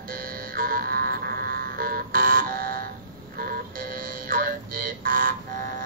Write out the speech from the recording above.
(no speech)